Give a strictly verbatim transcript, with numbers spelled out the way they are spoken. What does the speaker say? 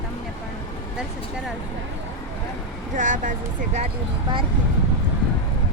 તમને પણ દર્શન કરાવશું. જો આ બાજુ છે ગાડીનું પાર્કિંગ.